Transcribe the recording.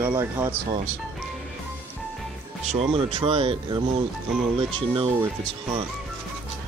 I like hot sauce. So I'm gonna try it, and I'm gonna let you know if it's hot.